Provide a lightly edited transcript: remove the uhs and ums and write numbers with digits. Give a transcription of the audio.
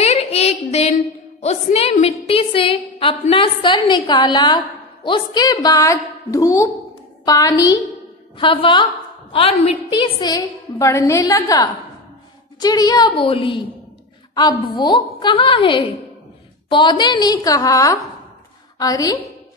फिर एक दिन उसने मिट्टी से अपना सर निकाला। उसके बाद धूप, पानी, हवा और मिट्टी से बढ़ने लगा। चिड़िया बोली, अब वो कहाँ है? पौधे ने कहा, अरे।